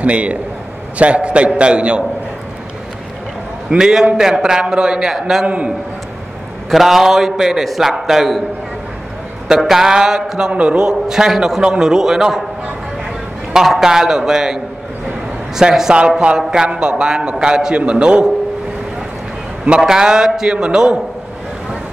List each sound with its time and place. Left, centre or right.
0.0 s a man's voice: right
3.7 s a man's voice: centre
6.7 s a man's voice: centre
9.6 s a man's voice: centre
10.5 s a man's voice: right
10.9 s a man's voice: centre
13.5 s a man's voice: centre
16.2 s a man's voice: centre
19.9 s a man's voice: centre